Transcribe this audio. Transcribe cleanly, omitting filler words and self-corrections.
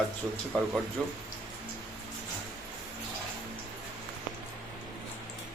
কাজ চলছে, কারুকার্য।